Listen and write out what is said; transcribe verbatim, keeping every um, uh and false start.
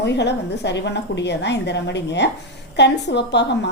நோய்களை வந்து சரி பண்ணக்கூடியதான் இந்த ரெமடிங்க. கண் சிவப்பாக.